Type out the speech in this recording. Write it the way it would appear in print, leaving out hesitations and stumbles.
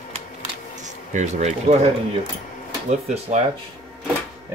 Here's the RAID controller. We'll go ahead and you lift this latch.